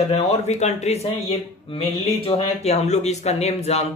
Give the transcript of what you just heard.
रहे हैं। और भी कंट्रीज हैं, ये मेनली जो है कि हम लोग इसका नेम जानते।